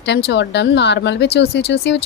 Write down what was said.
Time చూడడం. నార్మల్వి చూసి చూసి.